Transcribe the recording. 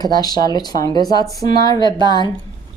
Arkadaşlar lütfen göz atsınlar ve ben